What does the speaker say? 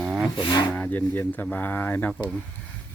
ฝนมาเย็นๆสบายนะครับผม